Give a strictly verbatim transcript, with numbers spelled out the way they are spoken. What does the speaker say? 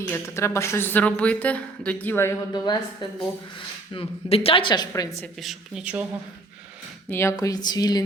То треба щось зробити, до діла його довести, бо, ну, дитяча ж, в принципі, щоб нічого, ніякої цвілі.